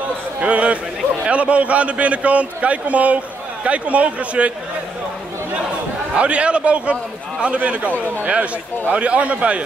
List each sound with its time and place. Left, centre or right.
0.4 s a sound: right
1.2 s a man's voice: right
6.1 s a man's voice: right